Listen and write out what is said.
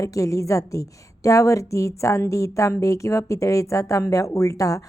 केली जाते. त्यावरती चांदी, तांबे किंवा पितळेचा तांब्या उलटा.